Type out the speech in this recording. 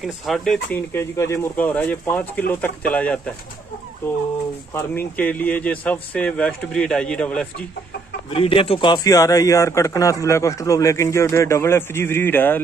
लेकिन 3.5 kg का जो मुर्गा हो रहा है ये 5 किलो तक चला जाता है। तो फार्मिंग के लिए ये सबसे बेस्ट ब्रीड है जी FFG। ब्रीडें तो काफ़ी आ रही है यार, कड़कनाथ, ब्लैक ऑस्ट्रेलो, लेकिन जो FFG breed है।